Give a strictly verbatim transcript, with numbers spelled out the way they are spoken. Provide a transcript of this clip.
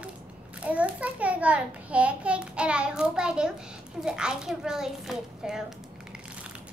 It looks like I got a pancake, and I hope I do, because I can really see it through.